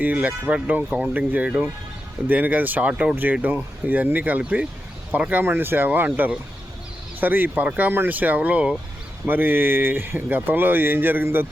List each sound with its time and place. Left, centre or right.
0.0 s speech: right
9.2 s speech: right